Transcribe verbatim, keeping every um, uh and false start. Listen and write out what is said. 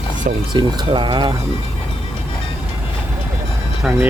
ส่งสินค้าครับ ทางนี้